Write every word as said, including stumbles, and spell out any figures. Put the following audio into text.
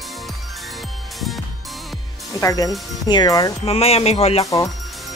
Ang tawag dun? Mirror. Mamaya may haul ako.